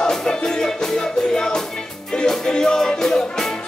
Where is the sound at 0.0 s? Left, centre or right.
Centre.